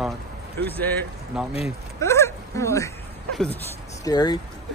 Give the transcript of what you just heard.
Who's there? Not me. Because it's scary.